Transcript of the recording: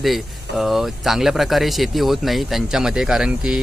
चांगल्या प्रकारे शेती होत नाही त्यांच्या मते, कारण की.